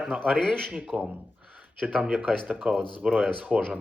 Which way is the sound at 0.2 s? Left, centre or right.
Centre.